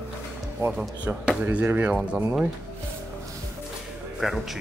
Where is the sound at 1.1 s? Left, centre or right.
Right.